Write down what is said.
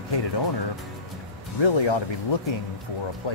Owner really ought to be looking for a place.